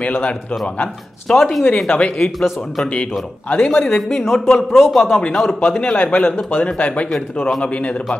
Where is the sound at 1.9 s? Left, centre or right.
Left.